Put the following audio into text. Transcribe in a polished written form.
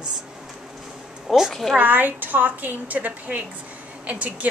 Okay. Try talking to the pigs and to give.